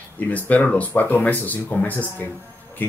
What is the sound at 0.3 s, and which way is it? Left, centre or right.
Speech, centre.